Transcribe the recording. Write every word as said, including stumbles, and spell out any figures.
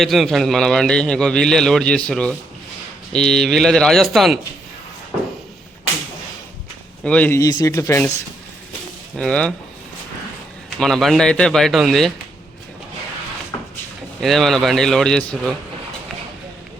అవుతుంది ఫ్రెండ్స్ మన బండి. ఇగో వీళ్ళే లోడ్ చేస్తారు. ఈ వీళ్ళది రాజస్థాన్. ఇగో ఈ- ఈ సీట్లు ఫ్రెండ్స్. ఇగో మన బండి అయితే బయట ఉంది. ఇదే మన బండి, లోడ్ చేస్తారు.